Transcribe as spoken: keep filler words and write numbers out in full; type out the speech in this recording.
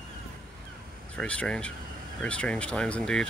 It's very strange. Very strange times indeed.